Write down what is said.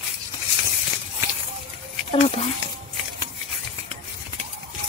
ରହ।